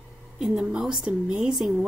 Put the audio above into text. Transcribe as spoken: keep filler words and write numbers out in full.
In the most amazing